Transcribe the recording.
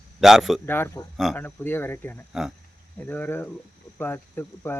Dwarf. Dwarf ആണ്, പുതിയ വെറൈറ്റിയാണ്. ഇതൊരു 10.